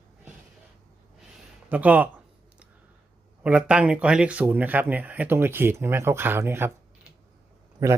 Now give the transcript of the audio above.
แล้วก็ เวลาตั้งนี่ก็ให้เลข0นะครับเนี่ยให้ตรงกับขีดใช่ไหมขาวๆนี่ครับ เวลา